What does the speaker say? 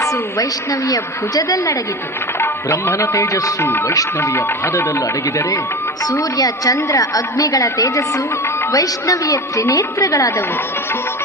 ವೈಷ್ಣವಿಯ ಭುಜದಲ್ಲಡಗಿತು. ಬ್ರಹ್ಮನ ತೇಜಸ್ಸು ವೈಷ್ಣವಿಯ ಪಾದದಲ್ಲಡಗಿದರೆ, ಸೂರ್ಯ ಚಂದ್ರ ಅಗ್ನಿಗಳ ತೇಜಸ್ಸು ವೈಷ್ಣವಿಯ ತ್ರಿನೇತ್ರಗಳಾದವು.